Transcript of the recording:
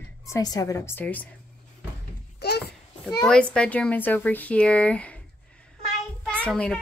It's nice to have it upstairs. The boys' bedroom is over here. Still need to